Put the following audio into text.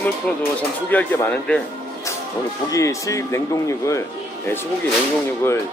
코너도 참 소개할 게 많은데 오늘 고기 수입 냉동육을, 소고기 냉동육을.